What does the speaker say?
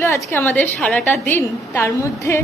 আজকে আমাদের সারাটা দিন, তার মধ্যে।